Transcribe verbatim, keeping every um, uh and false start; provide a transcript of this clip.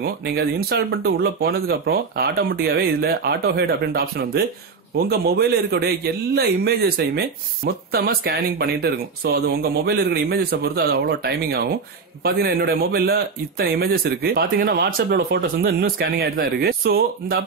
நீங்க அது இன்ஸ்டால் பண்ணிட்டு உள்ள போனதுக்கு அப்புறம் ஆட்டோமேட்டிக்காவே இதுல ஆட்டோ ஹைட் அப்படின்ற ஆப்ஷன் வந்து உங்க மொபைல்ல இருக்கக்கூடிய எல்லா இமேஜஸையுமே மொத்தமா ஸ்கேனிங் பண்ணிட்டே இருக்கும். சோ அது உங்க மொபைல் இருக்கிற இமேஜஸை பொறுத்து அது அவ்வளவு டைமிங் ஆகும். பாத்தீங்கன்னா என்னோட மொபைல்ல இத்தனை இமேஜஸ் இருக்கு. பாத்தீங்கன்னா வாட்ஸ்அப்ல உள்ள போட்டோஸ் வந்து இன்னும் ஸ்கேனிங் ஆயிட்டு தான் இருக்கு. சோ இந்த